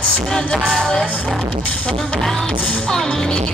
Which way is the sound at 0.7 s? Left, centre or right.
Centre.